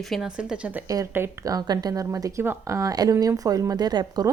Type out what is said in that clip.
Tiffin असेल त्याच्यात airtight कंटेनरमध्ये किंवा ॲल्युमिनियम फॉईलमध्ये रॅप करून.